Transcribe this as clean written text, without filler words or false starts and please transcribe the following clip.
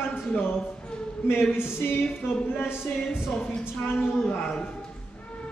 Love may receive the blessings of eternal life.